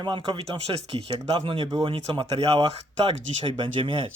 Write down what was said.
Siemanko, witam wszystkich. Jak dawno nie było nic o materiałach, tak dzisiaj będzie mieć.